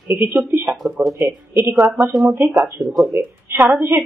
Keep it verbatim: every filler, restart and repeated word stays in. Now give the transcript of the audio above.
একটি চুক্তি স্বাক্ষর করেছে। এটি কয়েক মাসের মধ্যেই কাজ শুরু করবে। সারা দেশের।